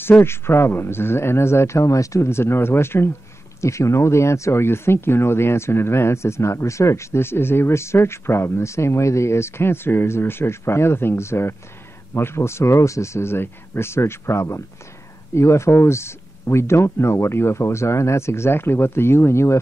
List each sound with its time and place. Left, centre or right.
0.2 s speech: left